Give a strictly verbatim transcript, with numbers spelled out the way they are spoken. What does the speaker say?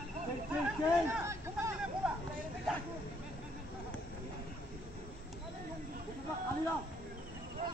Change, change, change.